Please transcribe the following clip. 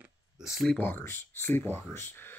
Sleepwalkers.